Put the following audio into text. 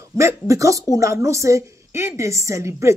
Because una know say e dey celebrate.